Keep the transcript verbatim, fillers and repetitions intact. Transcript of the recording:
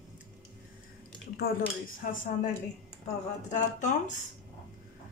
Բոլորիս հասանելի բաղադրատոմս։